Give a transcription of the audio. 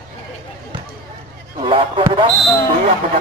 Lakukan sudah. Yang punya.